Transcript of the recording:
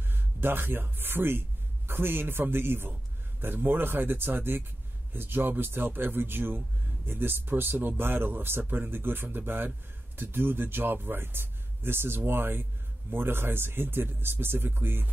Dachya, free, clean from the evil. That Mordechai the Tzaddik, his job is to help every Jew in this personal battle of separating the good from the bad, to do the job right. This is why Mordechai is hinted specifically.